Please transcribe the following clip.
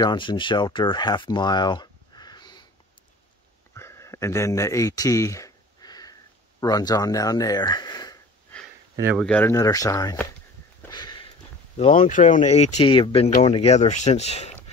Johnson Shelter, half mile. And then the AT runs on down there. And then we got another sign. The Long Trail and the AT have been going together since